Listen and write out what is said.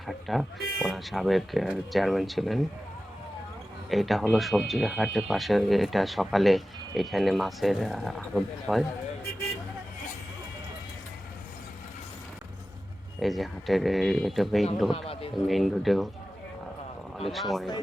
হাটটা। ওনার সাবেক চেয়ারম্যান ছিলেন। এটা হলো সবজির হাটের পাশে, এটা সকালে এখানে মাছের আড়ত হয়। এই যে হাটের এটা main road, main রোডেও অনেক সময়।